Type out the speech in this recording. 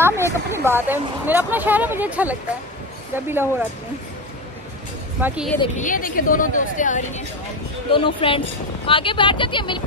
एक अपनी बात है, मेरा अपना शहर है, मुझे अच्छा लगता है जब भी लाहौर आती हूँ। बाकी ये देखिए दोनों दोस्तें आ रही हैं, दोनों फ्रेंड्स आगे बैठ जाती है मेरी।